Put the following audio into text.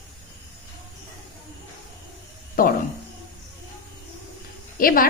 ত্বরণ। এবার